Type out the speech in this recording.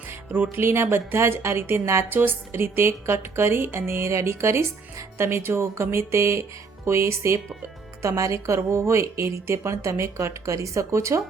રોટલીના બધા જ આ રીતે નાચોસ રીતે કટ કરી અને રેડી કરીશ. તમે જો ગમે તે કોઈ શેપ તમારે કરવો હોય એ રીતે પણ તમે કટ કરી શકો છો.